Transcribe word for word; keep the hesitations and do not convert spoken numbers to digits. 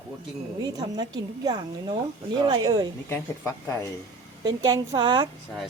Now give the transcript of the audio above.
คั่วกลิ้งหมู อุ้ยทำน่ากินทุกอย่างเลยเนาะนี่อะไรเอ่ย นี่แกงเผ็ดฟักไก่ เป็นแกงฟัก ใช่